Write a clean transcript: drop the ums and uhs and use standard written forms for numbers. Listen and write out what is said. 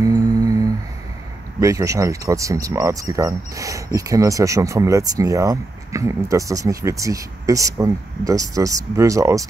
Wäre ich wahrscheinlich trotzdem zum Arzt gegangen. Ich kenne das ja schon vom letzten Jahr, dass das nicht witzig ist und dass das böse ausgeht.